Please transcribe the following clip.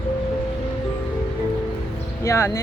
Yani.